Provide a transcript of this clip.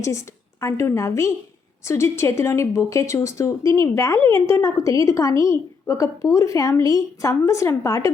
అంటూ నవ్వి సుజిత్ చేతిలోని బొకే చూస్తూ, దీని వాల్యూ ఎంతో నాకు తెలియదు, కానీ ఒక పూర్ ఫ్యామిలీ సంవత్సరం పాటు.